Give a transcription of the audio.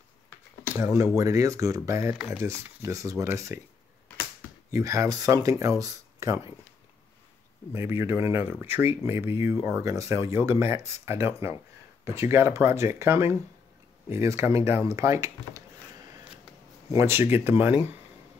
I don't know what it is, good or bad. This is what I see. You have something else coming. Maybe you're doing another retreat. Maybe you are going to sell yoga mats. I don't know. But you got a project coming. It is coming down the pike. Once you get the money.